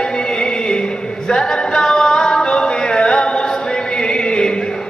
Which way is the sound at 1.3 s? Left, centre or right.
Centre.